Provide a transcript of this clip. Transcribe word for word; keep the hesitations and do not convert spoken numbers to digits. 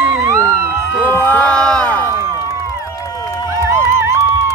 Boa!